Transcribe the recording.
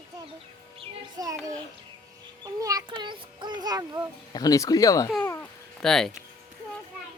আমি এখন স্কুল যাব। এখন স্কুল যাবা? তাই?